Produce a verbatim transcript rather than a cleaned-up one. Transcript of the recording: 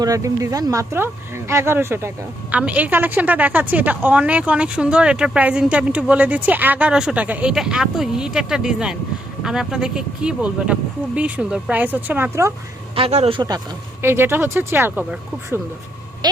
ঘোড়া ডিম ডিজাইন মাত্র এগারোশো টাকা। আমি এই কালেকশনটা দেখাচ্ছি, এটা অনেক অনেক সুন্দর। এটার প্রাইজিংটা আমি একটু বলে দিচ্ছি, এগারোশো টাকা। এটা এত হিট একটা ডিজাইন, আমি আপনাদেরকে কি বলবো, এটা খুবই সুন্দর। প্রাইস হচ্ছে মাত্র এগারোশো টাকা। এই যেটা হচ্ছে চেয়ার কভার, খুব সুন্দর।